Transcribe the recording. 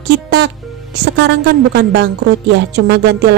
Kita sekarang kan bukan bangkrut ya, cuma ganti.